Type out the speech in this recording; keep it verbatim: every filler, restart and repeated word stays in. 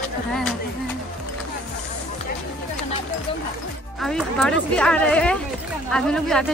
अभी बारिश भी आ रही है, आदमी लोग भी आते।